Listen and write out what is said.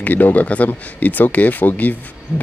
Kidogo akasema, "It's okay, forgive."